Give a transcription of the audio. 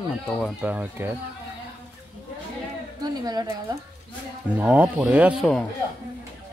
Un antojo de pedazo de queso. ¿Tú ni me lo regaló? No, por eso.